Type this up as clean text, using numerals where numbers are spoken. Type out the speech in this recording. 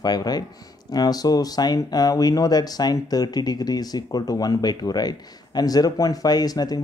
Right? So sine, we know that sine 30 degree is equal to 1 by 2, right? And 0.5 is nothing.